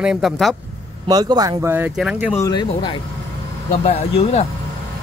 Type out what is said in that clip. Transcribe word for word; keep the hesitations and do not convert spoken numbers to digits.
Anh em tầm thấp mới có bàn về che nắng che mưa lấy mẫu này. Gầm bệ ở dưới nè.